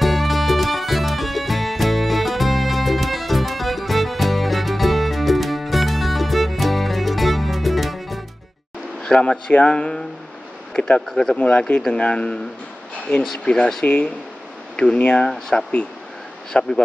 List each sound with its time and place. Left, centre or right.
0.0 s music: centre
9.0 s speech: centre
11.1 s speech: centre
11.3 s speech: left
13.8 s speech: left